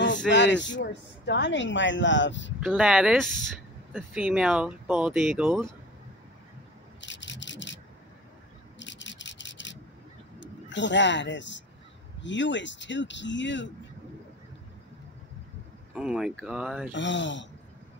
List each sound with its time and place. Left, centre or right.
0.3 s speech: left
2.6 s speech: centre
7.0 s rub: left
10.4 s speech: left
15.9 s speech: centre
16.9 s speech: left